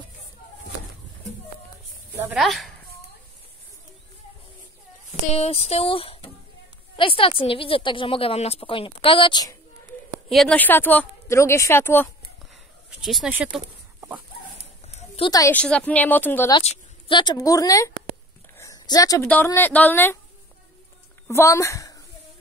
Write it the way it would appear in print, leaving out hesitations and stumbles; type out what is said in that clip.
Dobra. Z tyłu rejestracji nie widzę, także mogę wam na spokojnie pokazać. Jedno światło, drugie światło. Wcisnę się tu. Opa. Tutaj jeszcze zapomniałem o tym dodać. Zaczep górny, zaczep dolny, WOM.